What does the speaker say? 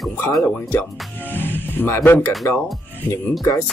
Cũng khá là quan trọng. Mà bên cạnh đó, những cái.